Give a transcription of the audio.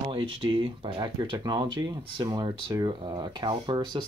HD by Accure Technology. It's similar to a caliper system.